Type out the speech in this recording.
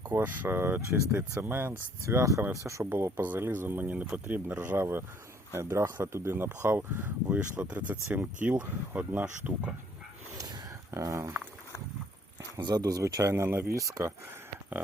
Також чистий цемент з цвяхами, все, що було по залізу, мені не потрібно, ржаве драхла туди напхав, вийшло 37 кіл одна штука. Ззаду звичайна навіска.